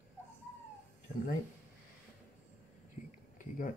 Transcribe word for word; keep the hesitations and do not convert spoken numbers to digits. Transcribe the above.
Gently. Keep, keep going.